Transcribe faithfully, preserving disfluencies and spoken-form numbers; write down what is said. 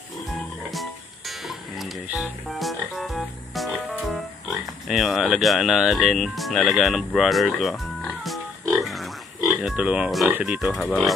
Ayan guys. Ayun, alagaan natin, nalagaan ng brother ko. Uh, tinutulungan ko lang siya dito habang